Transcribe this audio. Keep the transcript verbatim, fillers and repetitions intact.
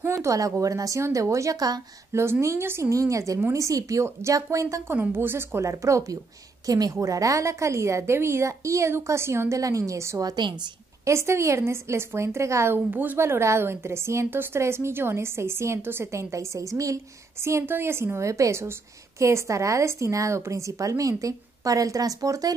Junto a la Gobernación de Boyacá, los niños y niñas del municipio ya cuentan con un bus escolar propio, que mejorará la calidad de vida y educación de la niñez soatense. Este viernes les fue entregado un bus valorado en trescientos tres millones seiscientos setenta y seis mil ciento diecinueve pesos, que estará destinado principalmente para el transporte de